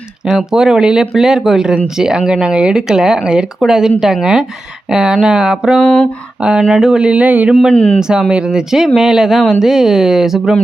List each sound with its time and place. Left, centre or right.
0.3 s speech: centre; by 7.5 s right
7.7 s speech: left
7.9 s speech: centre